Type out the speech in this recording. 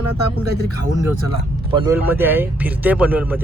आता आपण काहीतरी खाऊन घेऊ. चला, पनवेलमध्ये आहे, फिरते पनवेलमध्ये.